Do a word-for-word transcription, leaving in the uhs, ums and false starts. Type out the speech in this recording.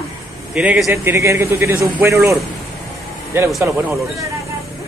Tiene que ser, tiene que ser que tú tienes un buen olor. Ya le gustan los buenos olores.